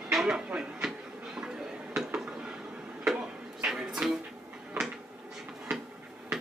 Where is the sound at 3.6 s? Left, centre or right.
Centre.